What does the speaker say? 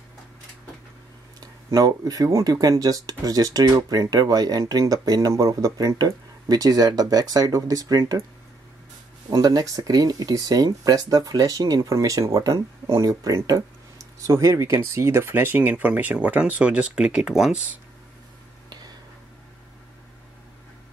Now if you want, you can just register your printer by entering the PIN number of the printer, which is at the back side of this printer. On the next screen it is saying press the flashing information button on your printer. So here we can see the flashing information button, so just click it once.